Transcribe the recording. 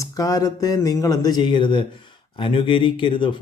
സംസ്കാരത്തെ നിങ്ങൾ എന്ത് ചെയ്യരുത്? അനുകരിക്കരുത്.